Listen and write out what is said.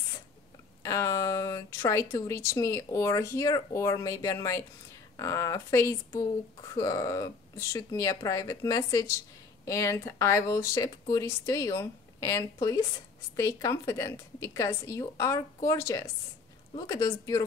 Try to reach me or here or maybe on my Facebook, shoot me a private message and I will ship goodies to you. And please stay confident because you are gorgeous. Look at those beautiful